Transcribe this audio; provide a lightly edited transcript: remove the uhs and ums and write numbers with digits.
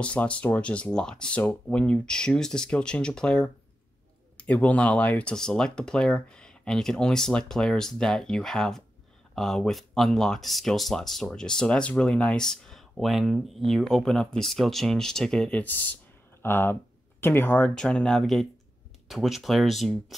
Slot storage is locked. So when you choose to Skillchange a player, it will not allow you to select the player, and you can only select players that you have with unlocked skill slot storages. So that's really nice. When you open up the skill change ticket, it's can be hard trying to navigate to which players you